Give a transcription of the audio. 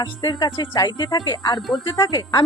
নার্সদের কাছে চাইতে থাকে আর বলতে থাকে, আমি।